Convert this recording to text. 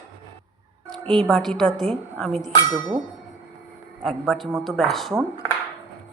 এই বাটিটাতে আমি দিয়ে দেবো এক বাটি মতো বেসন।